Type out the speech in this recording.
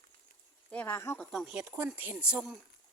แต่ว่าเฮาก็ต้องเฮ็ดคอนเทนต์ส่ง